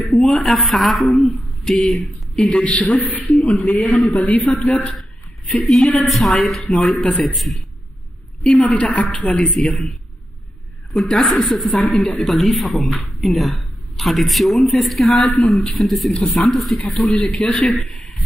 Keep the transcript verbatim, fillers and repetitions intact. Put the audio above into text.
Urerfahrung, die in den Schriften und Lehren überliefert wird, für ihre Zeit neu übersetzen. Immer wieder aktualisieren. Und das ist sozusagen in der Überlieferung, in der Tradition festgehalten. Und ich finde es interessant, dass die katholische Kirche